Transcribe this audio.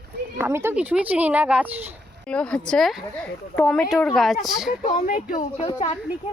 আমি তো কিছুই চিনি না গাছ। এগুলো হচ্ছে টমেটোর গাছ। টমেটো কেউ চাটনি।